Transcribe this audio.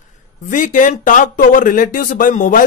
We can talk to our relatives by mobile.